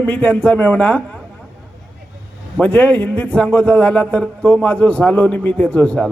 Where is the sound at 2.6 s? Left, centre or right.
Left.